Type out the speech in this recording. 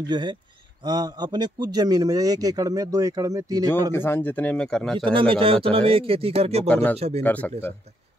जो है अपने कुछ जमीन में, 1 एकड़ में, 2 एकड़ में, 3 एकड़ में, किसान जितने में करना चाहे, जितना में चाहे उतना में खेती करके बहुत अच्छा बेनिफिट ले सकता है।